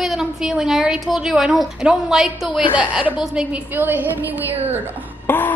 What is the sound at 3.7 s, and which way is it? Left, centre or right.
A woman's voice, right.